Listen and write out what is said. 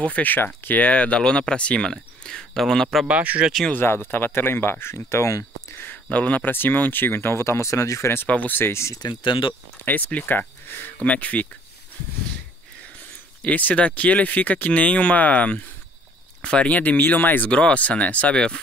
Vou fechar, que é da lona para cima, né? Da lona para baixo já tinha usado, tava até lá embaixo. Então, da lona para cima é o antigo. Então eu vou estar mostrando a diferença para vocês e tentando explicar como é que fica. Esse daqui ele fica que nem uma farinha de milho mais grossa, né? Sabe?